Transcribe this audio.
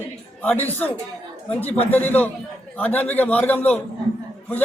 పాటిస్తూ మంచి పద్ధతిలో ఆధ్యాత్మిక మార్గంలో పూజ.